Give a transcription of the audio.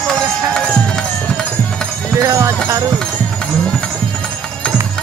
दारू।